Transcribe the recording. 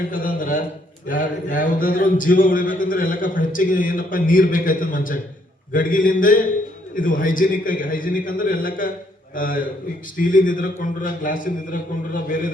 ಅಂದ್ರ ಯಾವ್ದಾದ್ರು ಒಂದು ಜೀವ ಉಳಿಬೇಕಂದ್ರೆ ಎಲ್ಲಕ್ಕ ಹೆಚ್ಚಿಗೆ ಏನಪ್ಪ ನೀರ್ ಬೇಕಾಯ್ತದ ಮನುಷ್ಯಾಗ. ಗಡ್ಗಿಲಿಂದೆ ಇದು ಹೈಜಿನಿಕ್ ಆಗಿ, ಹೈಜಿನಿಕ್ ಅಂದ್ರೆ ಎಲ್ಲಕ್ಕ ಈಗ ಸ್ಟೀಲಿಂದ ಇದ್ರ ಕೊಂಡ್ರ, ಗ್ಲಾಸಿಂದ ಇದ್ರ ಕೊಂಡ್ರ ಬೇರೆ.